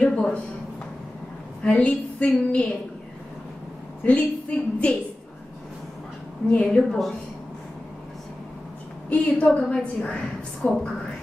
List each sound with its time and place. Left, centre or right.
0.0 s a woman's voice: centre
1.6 s a woman's voice: centre
4.0 s a woman's voice: centre
6.5 s a woman's voice: centre
9.1 s a woman's voice: centre